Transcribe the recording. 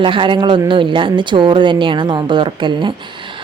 പലഹാരങ്ങളൊന്നുമില്ല, ഇന്ന് ചോറ് തന്നെയാണ് നോമ്പ് തുറക്കലിന്.